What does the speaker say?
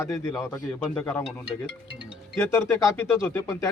आदेश दिला होता की हे बंद करा म्हणून लगेच. ते तर ते कापीतच होते, पण त्या.